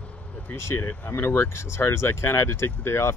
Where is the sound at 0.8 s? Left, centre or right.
Left.